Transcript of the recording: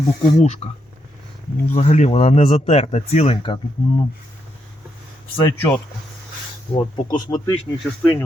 Боковушка. Ну, взагалі вона не затерта, ціленька. Тут, ну, все чітко. От, по косметичній частині.